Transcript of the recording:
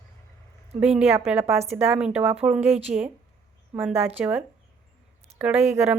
भेंडी आपल्याला 5 ते 10 मिनटं वाफळून घ्यायची आहे मंद आचेवर. कढई गरम.